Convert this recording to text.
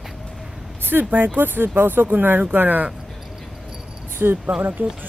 スーパー行こう、スーパー遅くなるから。スーパー、ほら、今日。